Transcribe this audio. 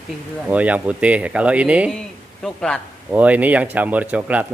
Oh, yang putih. Kalau ini coklat. Oh, ini yang jamur coklat.